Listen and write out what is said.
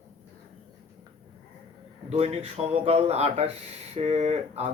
দৈনিক সমকাল 28শে।